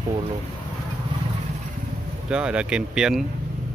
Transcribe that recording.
Udah ada Campion.